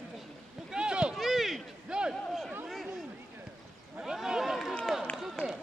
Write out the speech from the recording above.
Idź! Super, super!